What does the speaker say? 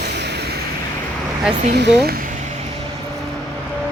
આ સિંગો.